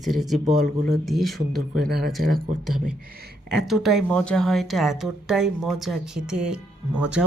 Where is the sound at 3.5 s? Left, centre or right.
Centre.